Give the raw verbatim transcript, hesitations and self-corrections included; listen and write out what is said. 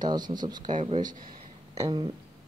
thousand subscribers. Um.